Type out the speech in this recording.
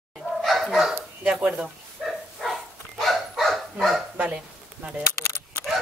De acuerdo. Vale, de acuerdo.